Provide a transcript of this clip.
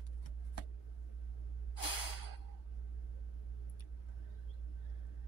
(no speech)